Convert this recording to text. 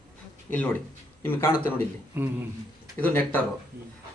ಇಲ್ಲಿ ನೋಡಿ, ನಿಮಗೆ ಕಾಣುತ್ತೆ ನೋಡಿ ಇಲ್ಲಿ. ಇದು ನೆಟ್ಟರು.